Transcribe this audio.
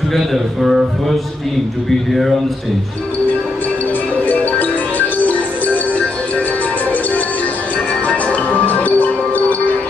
Together for our first team to be here on the stage.